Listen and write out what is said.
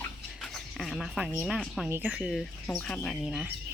มาฝั่งนี้มั่งฝั่งนี้ก็คือตรงข้ามกันนี้นะ